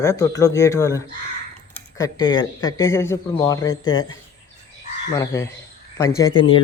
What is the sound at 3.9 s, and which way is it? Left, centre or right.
Speech, left.